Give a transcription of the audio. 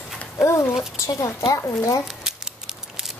Ooh, check out that one, Dad.